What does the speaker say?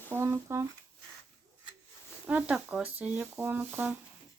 Силиконка. А така силиконка.